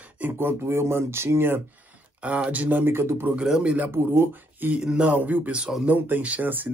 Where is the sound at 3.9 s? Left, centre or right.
Right.